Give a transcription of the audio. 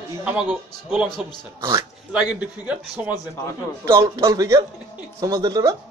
আমাগো Golam Sabur sir, gigantic figure, সমাজ। Tall figure, সমাজ।